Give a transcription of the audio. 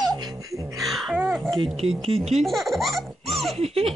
Good, good, good, good.